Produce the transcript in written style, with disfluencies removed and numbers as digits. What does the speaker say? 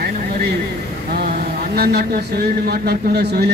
ఆయన మరి అన్నట్టు సోయిలు మాట్లాడుతున్న సోయిలు.